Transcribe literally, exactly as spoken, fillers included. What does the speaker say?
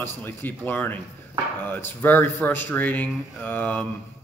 Constantly keep learning. Uh, it's very frustrating. Um,